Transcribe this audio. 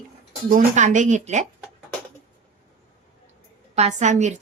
दोन कांदे घेतले, 5-6 मिरच्या.